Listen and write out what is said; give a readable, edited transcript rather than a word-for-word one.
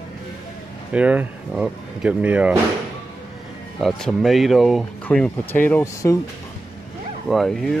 Here, oh, get me a tomato cream potato soup right here.